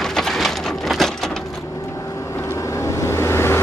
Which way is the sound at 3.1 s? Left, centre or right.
Left.